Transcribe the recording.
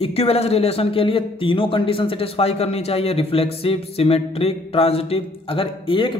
Equivalence relation के लिए तीनों कंडीशन सेटिस्फाई करनी चाहिए, reflexive, symmetric, transitive. अगर एक